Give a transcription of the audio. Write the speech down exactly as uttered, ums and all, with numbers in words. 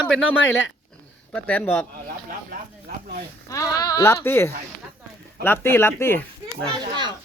เป็นหน่อไม้แหละ ป้าแตนบอก รับรับรับรับหน่อย รับตี้ รับตี้รับตี้นะ